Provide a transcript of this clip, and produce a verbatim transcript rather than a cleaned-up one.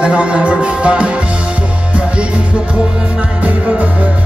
That I'll never find. Didn't feel cold in my neighborhood.